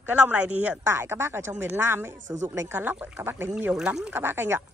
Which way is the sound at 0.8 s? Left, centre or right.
Right.